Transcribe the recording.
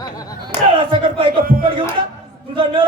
नळा सकट बायको फुकट घेऊन जा. तुझा नळ.